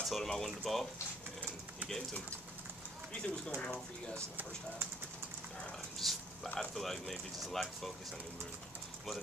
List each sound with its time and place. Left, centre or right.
0.0 s speech: centre
3.1 s speech: left
5.9 s a sound: centre
6.6 s speech: centre